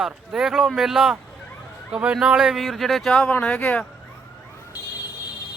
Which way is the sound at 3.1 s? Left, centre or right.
Centre.